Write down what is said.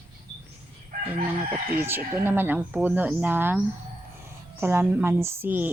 Yan mga ka-teach. Ito naman ang puno ng kalamansi.